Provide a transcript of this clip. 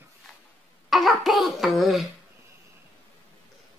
啊，落爬长啊。